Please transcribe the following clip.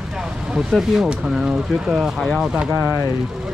我这边我可能我觉得还要大概。